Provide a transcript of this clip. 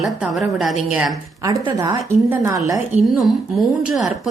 தவற விடாதீங்க. அடுத்ததா இந்த நாள்ல இன்னும் 3 அற்புத